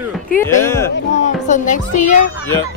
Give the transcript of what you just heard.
Good. Yeah. Oh, so next year? Yeah.